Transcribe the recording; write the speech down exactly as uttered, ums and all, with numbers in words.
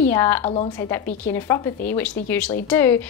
Alongside that B K nephropathy, which they usually do,